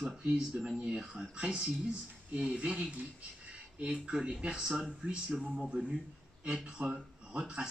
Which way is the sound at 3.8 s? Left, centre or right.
Right.